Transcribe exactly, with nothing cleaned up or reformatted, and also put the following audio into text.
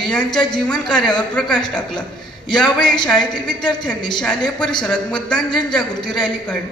यांच्या जीवन कार्यावर प्रकाश टाकला. यावेळी शाळेतील विद्यार्थ्यांनी शालेय परिसरात मतदान जनजागृती रॅली काढली.